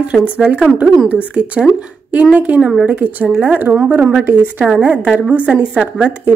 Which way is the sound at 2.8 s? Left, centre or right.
Right.